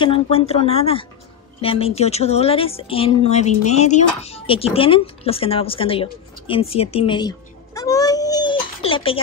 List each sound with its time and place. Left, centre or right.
0.0 s a child's voice: centre